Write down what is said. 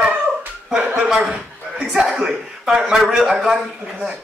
But my, exactly. My real, I'm glad we can connect.